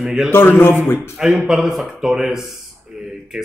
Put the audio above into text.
Miguel, Turn off, güey. Hay un par de factores que